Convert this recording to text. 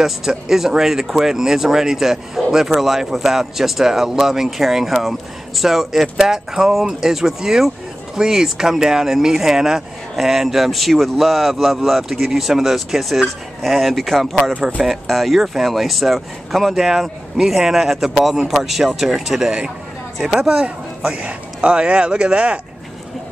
Just isn't ready to quit and isn't ready to live her life without just a loving, caring home. So if that home is with you, please come down and meet Hannah, and she would love, love, love to give you some of those kisses and become part of your family. So come on down, meet Hannah at the Baldwin Park Shelter today. Say bye-bye. Oh yeah. Oh yeah, look at that.